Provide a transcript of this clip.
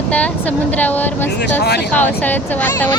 आता समुद्रावर मस्त असं पावसाळ्याचं वातावरण.